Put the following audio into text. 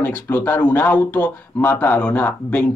Explotar un auto, mataron a